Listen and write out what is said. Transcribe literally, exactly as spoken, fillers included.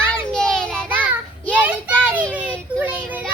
ஏலதான் எழுத்தறிவு துளைவுதான்.